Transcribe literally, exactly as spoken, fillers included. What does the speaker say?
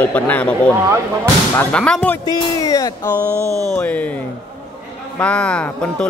ប៉ុណ្ណាបងប្អូន។ បាទ មកមួយទៀត អូយ បាទ បន្ទូ។